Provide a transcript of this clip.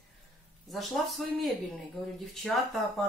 Зашла в свой мебельный, говорю, девчата, пора.